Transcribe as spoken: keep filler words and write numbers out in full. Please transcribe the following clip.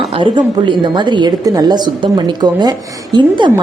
அருகம்புல் இந்த மாதிரி எடுத்து நல்லா சுத்தம் பண்ணிக்கோங்க. இந்த.